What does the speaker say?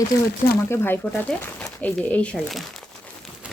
এটা হচ্ছে আমাকে ভাইফোঁটাতে এই যে এই শাড়িটা।